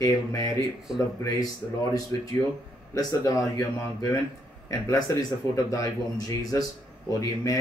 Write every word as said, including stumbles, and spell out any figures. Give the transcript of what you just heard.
Hail Mary, full of grace, the Lord is with you. Blessed are you among women, and blessed is the fruit of thy womb, Jesus. Holy Mary,